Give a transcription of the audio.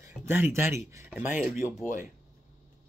Daddy, Daddy, am I a real boy?